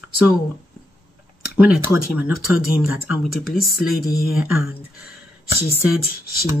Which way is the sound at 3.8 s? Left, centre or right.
Left.